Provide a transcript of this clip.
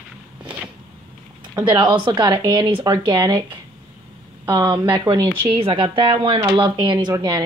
And then I also got an Annie's Organic macaroni and cheese. I got that one. I love Annie's Organic.